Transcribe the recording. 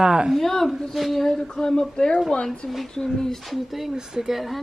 Yeah, because I had to climb up there once in between these two things to get